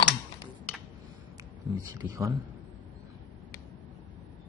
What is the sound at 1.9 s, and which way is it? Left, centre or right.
Speech, centre.